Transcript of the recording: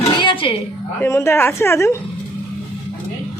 কি আছে এর মধ্যে? আর আছে আদৌ?